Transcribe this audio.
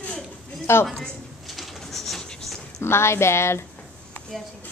Oh. My bad.